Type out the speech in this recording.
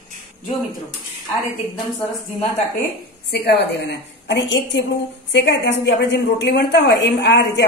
જો મિત્રો, આ રીતે એકદમ સરસ ધીમા તાપે શેકાવા દેવાના અને એક થેપલું શેકાય ત્યાં સુધી આપણે જેમ રોટલી વણતા હોય એમ આ રીતે.